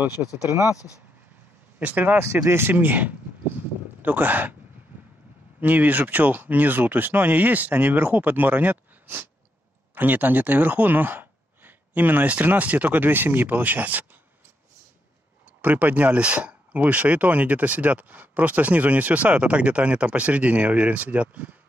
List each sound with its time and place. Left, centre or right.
0.5 s speech: right
1.8 s speech: right
2.1 s speech: right
5.6 s speech: right
15.6 s speech: right